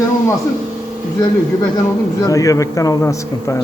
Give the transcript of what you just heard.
Olmasın düzeliyor. Göbekten oldu mu düzeliyor. Ha, göbekten olduğuna sıkıntı.